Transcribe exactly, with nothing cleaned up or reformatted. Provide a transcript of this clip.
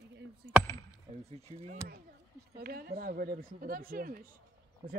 عروسی چی بین؟ برو اوله بشو، برو بشو. بشورمش.